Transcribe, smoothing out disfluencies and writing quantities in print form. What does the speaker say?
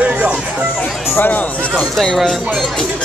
Right on. Thank you, brother.